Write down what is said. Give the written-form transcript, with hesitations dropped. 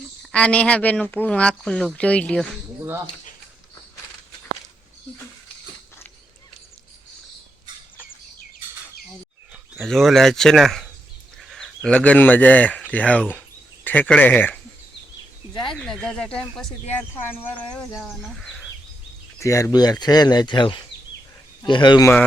આ નેહાબેનનું પૂરું આખું લુક જોઈ લ્યો. જો લે, આજ છે ને લગ્નમાં જાય તે હાવ ઠેકડે હે. જાય જ ને, જાજા ટાઈમ પછી તૈયાર થવાનો વારો આવ્યો જવાનો. તૈયાર બિયાર છે ને આજ હાવ કે હવેમાં.